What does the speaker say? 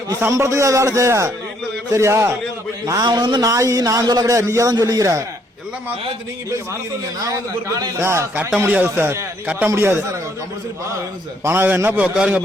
நீ சம்பளத்துக்கு தான் வேலை செய்யற, சரியா? நான் உன்னை வந்து நாய் நான் சொல்ல கிடையாது, நீயே தான் சொல்லிக்கிற. எல்லாம் மாத்தி மாத்தி நீங்க பேசிட்டு நான் வந்து பொறுப்பேற்றுக்க சார், கட்ட முடியாது சார், கட்ட முடியாது. கம்பல்சரி பணம் வேணும் சார். பணம் வேணா போய் உட்காருங்க.